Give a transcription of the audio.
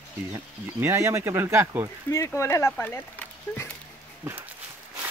Y mira, ya me quebró el casco. Mire cómo le es la paleta.